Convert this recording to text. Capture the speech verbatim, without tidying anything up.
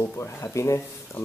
Hope or happiness.